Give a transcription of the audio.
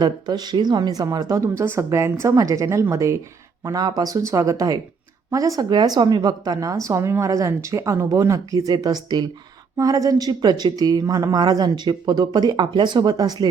दत्त, श्री स्वामी समर्थ. तुमचं सगळ्यांचं माझ्या चॅनलमध्ये मनापासून स्वागत आहे. माझ्या सगळ्या स्वामी भक्तांना स्वामी महाराजांचे अनुभव नक्कीच येत असतील. महाराजांची प्रचिती, महाराजांची पदोपदी आपल्यासोबत असले.